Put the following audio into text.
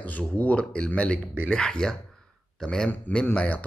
ظهور الملك بلحية، تمام، مما.